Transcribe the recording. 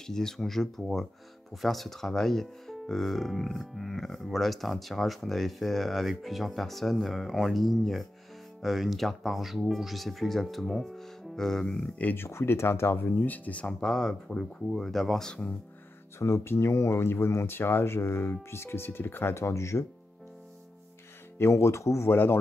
Utilisé son jeu pour faire ce travail. Voilà, c'était un tirage qu'on avait fait avec plusieurs personnes en ligne, une carte par jour, ou je sais plus exactement. Et du coup, il était intervenu, c'était sympa pour le coup d'avoir son opinion au niveau de mon tirage, puisque c'était le créateur du jeu. Et on retrouve, voilà, dans